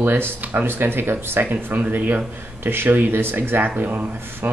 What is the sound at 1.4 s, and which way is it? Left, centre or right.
Speech, right.